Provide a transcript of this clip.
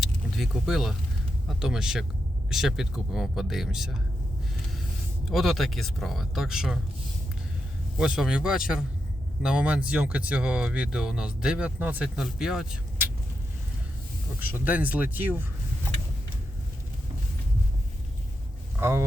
Дві купила, а то ми ще підкупимо, подивимося. От отакі справи. Так що ось вам і вечір. На момент зйомки цього відео у нас 19:05. Так що день злетів. А